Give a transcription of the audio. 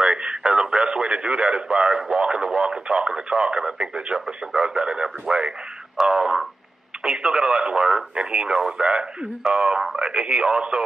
And the best way to do that is by walking the walk and talking the talk. And I think that Jefferson does that in every way. He's still got a lot to learn, and he knows that. He also